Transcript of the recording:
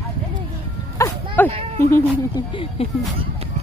Ay.